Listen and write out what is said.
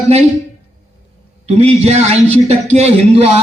नाही. तुम्ही ज्या 80% हिंदू आहात.